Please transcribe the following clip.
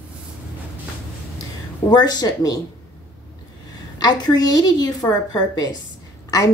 Worship me. I created you for a purpose. I